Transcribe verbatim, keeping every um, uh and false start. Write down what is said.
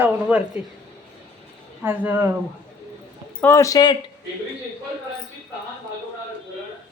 जाऊन वरती आज. हो शेठ. पिंपरी चिंचवडकरांची तहान भागवणारं धरण.